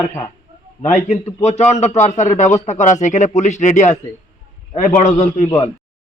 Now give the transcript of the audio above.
খা, নাই কিন্তু প্রচন্ড টর্চারের ব্যবস্থা করা আছে, এখানে পুলিশ রেডি আছে। এই বড় জন তুই বল।